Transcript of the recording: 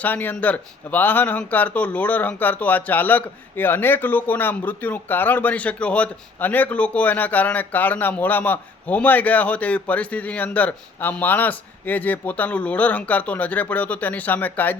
નશાની અંદર વાહન હંકારતો, લોડર હંકારતો આ ચાલક એ અનેક લોકોના મૃત્યુનું કારણ બની શક્યો હોત, અનેક લોકો એના કારણે કાળના મોઢામાં હોમાઈ ગયા હોત. એવી પરિસ્થિતિની અંદર આ માણસ એ જે પોતાનું લોડર હંકારતો નજરે પડ્યો હતો, તેની સામે કાયદે